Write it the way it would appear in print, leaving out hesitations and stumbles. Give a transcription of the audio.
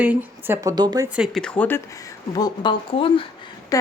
Це подобається і підходить. Балкон.